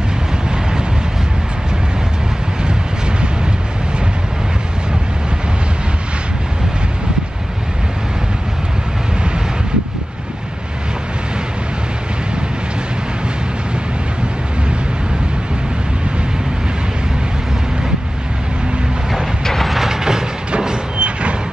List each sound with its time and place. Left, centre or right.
19.4 s mechanisms: centre
19.9 s a sound: centre
20.5 s vehicle: right